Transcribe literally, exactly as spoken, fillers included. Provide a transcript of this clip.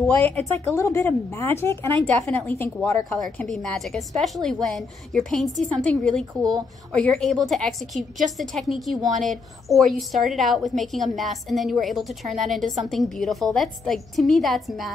It's like a little bit of magic, and I definitely think watercolor can be magic, especially when your paints do something really cool, or you're able to execute just the technique you wanted, or you started out with making a mess and then you were able to turn that into something beautiful. That's like, to me, that's magic.